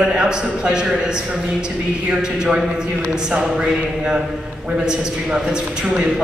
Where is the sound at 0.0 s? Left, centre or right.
Centre.